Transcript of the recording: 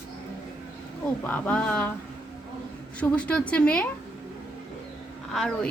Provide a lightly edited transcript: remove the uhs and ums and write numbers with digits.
ও বাবা, সবুজটা হচ্ছে মেয়ে, আর ওই।